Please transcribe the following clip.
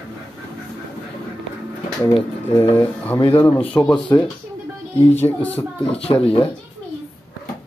Evet, Hamide Hanım'ın sobası iyice ısıttı içeriye.